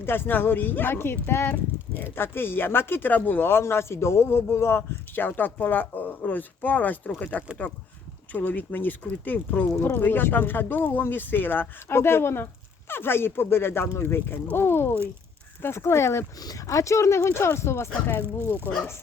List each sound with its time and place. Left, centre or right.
0.0 s speech: left
16.4 s speech: left
16.6 s speech: left